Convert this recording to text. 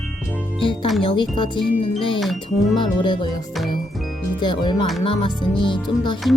일단 여기까지 했는데 정말 오래 걸렸어요. 이제 얼마 안 남았으니 좀 더 힘을